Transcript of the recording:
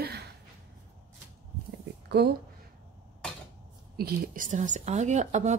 को ये इस तरह से आ गया। अब आप।